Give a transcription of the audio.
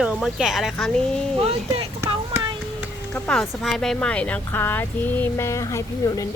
ดี๋ยวมาแกะอะไรคะนี่ แกะกระเป๋าใหม่ กระเป๋าสะพายใบใหม่นะคะ ที่แม่ให้พี่หมิวนั่น